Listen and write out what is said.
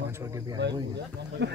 5 वागे भी आए।